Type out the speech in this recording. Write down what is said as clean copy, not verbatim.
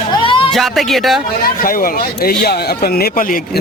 যাতে কি এটা? সাইওয়াল, এই আপনার নেপালি।